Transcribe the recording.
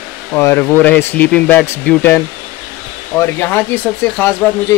और वो रहे sleeping bags, butane. और यहाँ की सबसे ख़ास बात मुझे